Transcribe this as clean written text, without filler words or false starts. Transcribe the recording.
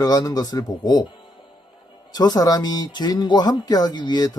들어가는 것을 보고 저 사람이 죄인과 함께하기 위해.